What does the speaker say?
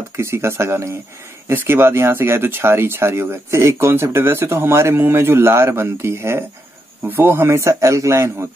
किसी का सगा नहीं है। इसके बाद यहाँ से गए तो क्षारी क्षारी हो गए। एक कॉन्सेप्ट है, वैसे तो हमारे मुंह में जो लार बनती है वो हमेशा एल्कलाइन होती।